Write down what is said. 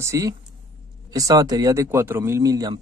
Sí, esta batería es de 4000 mAh.